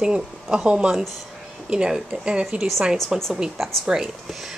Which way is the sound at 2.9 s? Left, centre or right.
Centre.